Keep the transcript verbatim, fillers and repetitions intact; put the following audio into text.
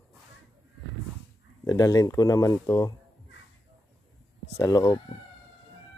Dadalhin ko naman to sa loob.